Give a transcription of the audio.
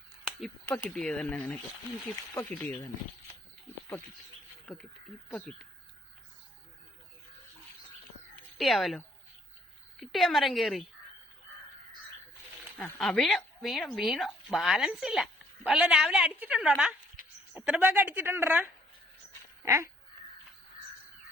ഇപ്പൊ കിട്ടിയത് തന്നെ നിനക്ക്. എനിക്ക് ഇപ്പൊ കിട്ടിയത് തന്നെ. ഇപ്പൊ കിട്ടി, ഇപ്പൊ കിട്ടി, ഇപ്പൊ കിട്ടി. കിട്ടിയാവല്ലോ, കിട്ടിയ മരം കേറി. ആ ആ, വീണു വീണു വീണു. ബാലൻസ് ഇല്ല. വല്ല രാവിലെ അടിച്ചിട്ടുണ്ടോടാ? എത്ര ബാഗ് അടിച്ചിട്ടുണ്ടോടാ? ഏ?